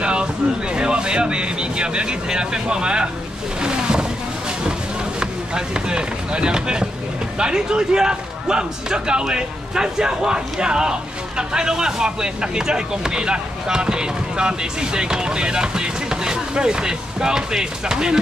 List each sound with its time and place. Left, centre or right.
0.0 s a sound: right
0.7 s speech: right
5.2 s speech: right